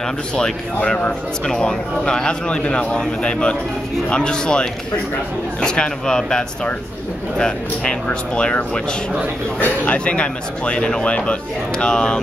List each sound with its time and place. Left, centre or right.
0.4 s speech: centre
9.8 s speech: centre